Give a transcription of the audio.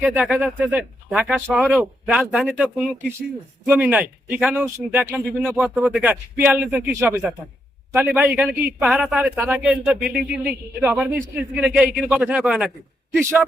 দেখা যাচ্ছে যে ঢাকা শহরেও রাজধানীতে কোনো কৃষি জমি নাই, এখানেও দেখলাম বিভিন্ন পত্র পত্রিকায় 42 জন কৃষি অফিসার থাকে। তাহলে ভাই এখানে কি পাহারা, তারা কি বিল্ডিং টিল্ডিং ওভারব্রিজ এখানে গবেষণা করে নাকি? কৃষি?